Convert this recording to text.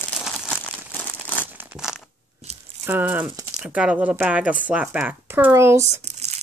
I've got a little bag of flatback pearls.